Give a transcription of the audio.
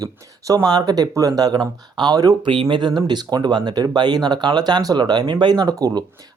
So market എപ്പോഴും എന്താക്കണം, ആ ഒരു പ്രീമിയത്തിൽ നിന്നും ഡിസ്കൗണ്ട് വന്നിട്ട് ഒരു ബൈ നടക്കാനുള്ള ചാൻസ് ഉള്ളൂ. I mean by നടക്കുകയുള്ളൂ.